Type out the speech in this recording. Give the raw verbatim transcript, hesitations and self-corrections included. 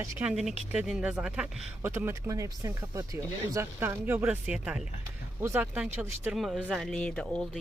Kendini kilitlediğinde zaten otomatikman hepsini kapatıyor. Uzaktan, yok, burası yeterli. Uzaktan çalıştırma özelliği de olduğu.